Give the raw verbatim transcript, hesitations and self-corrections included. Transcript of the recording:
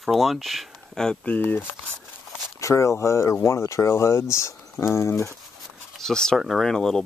For lunch at the trailhead, or one of the trailheads, and it's just starting to rain a little.